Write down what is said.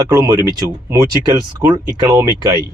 ഒരുമിച്ചു. മൂച്ചിക്കൽ സ്കൂൾ ഇക്കണോമിക്കായി.